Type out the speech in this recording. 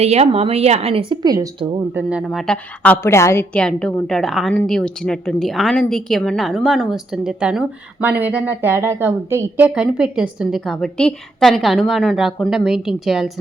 మామయ్య అనేసి పిలుస్తూ ఉంటుందన్నమాట. అప్పుడే ఆదిత్య అంటూ ఉంటాడు, ఆనంది వచ్చినట్టుంది, ఆనందికి ఏమన్నా అనుమానం వస్తుంది, తను మనం ఏదన్నా తేడాగా ఉంటే ఇట్టే కనిపెట్టేస్తుంది కాబట్టి తనకి అనుమానం రాకుండా మెయింటైన్ చేయాల్సిన.